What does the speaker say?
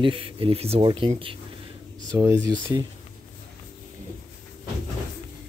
Elif is working. So as you see.